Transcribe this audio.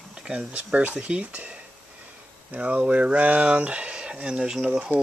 To kind of disperse the heat. And all the way around, and there's another hole.